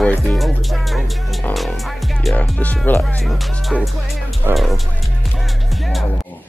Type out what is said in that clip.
Worth it. Yeah, just relax, you know, it's cool. Uh-oh.